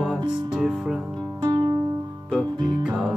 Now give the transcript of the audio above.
What's different, but because.